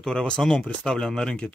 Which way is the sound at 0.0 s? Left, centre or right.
Centre.